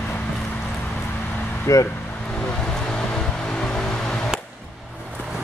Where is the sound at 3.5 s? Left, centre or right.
Centre.